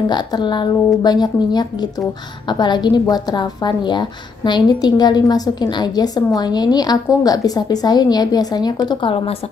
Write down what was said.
Nggak terlalu banyak minyak gitu, apalagi ini buat Rafan ya. Nah ini tinggal dimasukin aja semuanya. Ini aku nggak pisah-pisahin ya, biasanya aku tuh kalau masak